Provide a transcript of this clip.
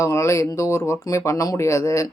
அவங்களால எந்த ஒரு ஒர்க்குமே பண்ண முடியாது.